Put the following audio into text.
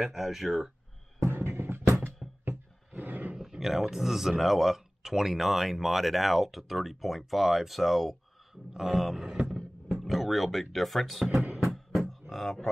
As your, you know, it's the Zenoah 29 modded out to 30.5, so no real big difference.